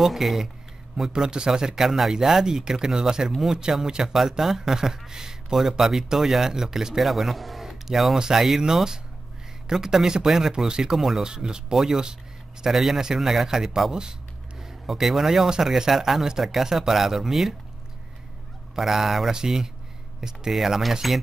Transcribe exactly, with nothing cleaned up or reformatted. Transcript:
Que muy pronto se va a acercar Navidad y creo que nos va a hacer mucha, mucha falta. Pobre pavito, ya lo que le espera. Bueno, ya vamos a irnos. Creo que también se pueden reproducir como los, los pollos. Estaría bien hacer una granja de pavos. Ok, bueno, ya vamos a regresar a nuestra casa para dormir. Para ahora sí, este, a la mañana siguiente.